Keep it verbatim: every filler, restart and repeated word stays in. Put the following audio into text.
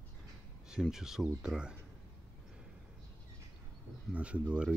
семь часов утра. Наши дворы.